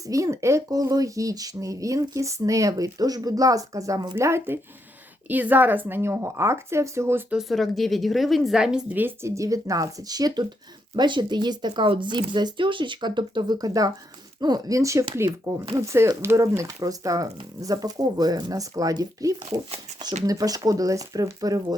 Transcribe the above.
Він екологічний, він кисневий. Тож, будь ласка, замовляйте. І зараз на нього акція всього 149 гривень замість 219. Ще тут, бачите, є така от зіп-застіжечка, тобто ви коли, ну, він ще в плівку, ну, це виробник просто запаковує на складі в плівку, щоб не пошкодилось при перевозці.